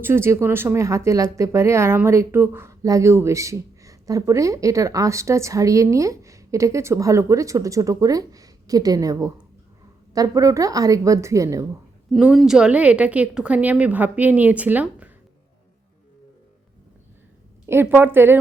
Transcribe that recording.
কচু যে কোনো সময় হাতে লাগতে পারে, আর আমার একটু লাগেও বেশি। তারপরে এটার আঁশটা ছাড়িয়ে নিয়ে এটাকে ভালো করে ছোট ছোট করে কেটে নেব। তারপরে ওটা আরেকবার ধুয়ে নেব। নুন জলে এটাকে একটুখানি আমি ভাপিয়ে নিয়েছিলাম। এরপর তেলের